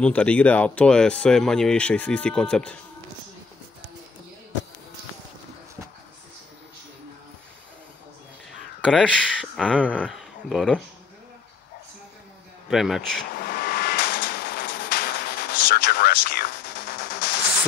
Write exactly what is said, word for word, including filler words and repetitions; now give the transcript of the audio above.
Unutar igre, ali to je sve manje više isti koncept. Crash, a, dobro. Prematch. Search and rescue.